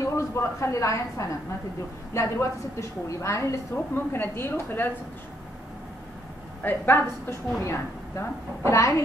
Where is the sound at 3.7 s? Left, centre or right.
Left.